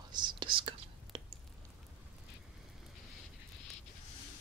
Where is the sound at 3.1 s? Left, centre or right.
Left.